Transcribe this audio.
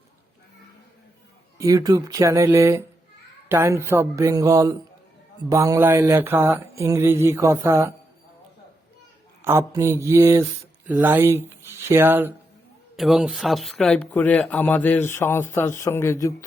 YouTube চ্যানেলে Times of Bengal, বাংলায় লেখা, ইংরেজি কথা, আপনি গিয়ে লাইক, শেয়ার এবং সাবস্ক্রাইব করে আমাদের সংস্থার সঙ্গে যুক্ত।